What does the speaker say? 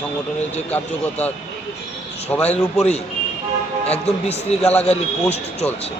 সংগঠনের যে কার্যকর্তা সবাইয়ের উপরেই একদম বিশ্রী গালাগালি পোস্ট চলছে।